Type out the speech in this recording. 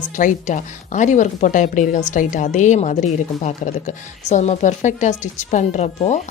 ஸ்ட்ரைட்டாக ஆரி ஒர்க் போட்டால் எப்படி இருக்கும், ஸ்ட்ரைட்டாக அதே மாதிரி இருக்கும் பார்க்குறதுக்கு. ஸோ நம்ம பெர்ஃபெக்டாக ஸ்டிச் பண்ணுறப்போ.